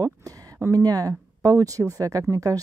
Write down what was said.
У меня получился, как мне кажется,